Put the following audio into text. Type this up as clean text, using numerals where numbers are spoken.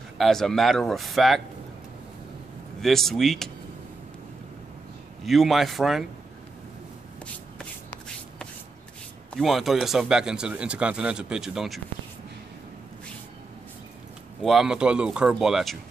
As a matter of fact, this week, you, my friend, you want to throw yourself back into the Intercontinental picture, don't you? Well, I'm going to throw a little curveball at you.